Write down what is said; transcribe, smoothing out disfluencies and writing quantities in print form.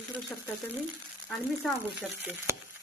करू शकता तुम्ही आणि मी सांगू शकते.